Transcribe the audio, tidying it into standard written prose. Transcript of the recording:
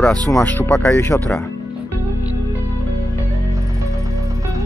Suma szczupaka jesiotra.